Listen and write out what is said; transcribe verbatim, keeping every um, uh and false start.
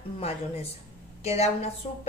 mayonesa. Queda una súper